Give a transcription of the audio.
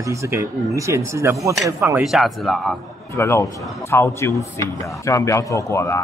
鸡是可以无限吃的，不过这个放了一下子了啊，这个肉质超 juicy 的，千万不要错过了。